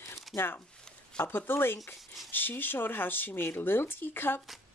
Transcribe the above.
Now, I'll put the link. She showed how she made a little teacup.